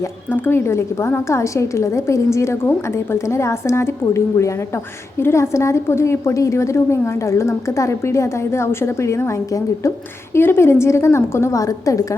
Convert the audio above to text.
നമുക്ക് വീഡിയോയിലേക്ക് പോകാം. നമുക്ക് ആവശ്യമായിട്ടുള്ളത് പെരിഞ്ജീരകവും അതേപോലെ തന്നെ രാസനാദി പൊടിയും കൂടിയാണ് കേട്ടോ. ഈ ഒരു രാസനാദി പൊടി 20 രൂപ എങ്ങാണ്ടുള്ളൂ. നമുക്ക് തറപ്പീടി, അതായത് ഔഷധപ്പീടിയിൽ നിന്ന് വാങ്ങിക്കാൻ കിട്ടും. ഈ ഒരു പെരിഞ്ജീരകം നമുക്കൊന്ന് വറുത്തെടുക്കണം.